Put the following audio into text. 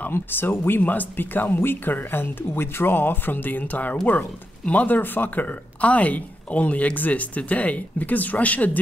So we must become weaker and withdraw from the entire world. Motherfucker, I only exist today because Russia